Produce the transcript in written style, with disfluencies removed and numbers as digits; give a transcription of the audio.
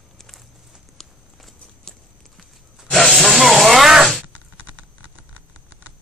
Back for more!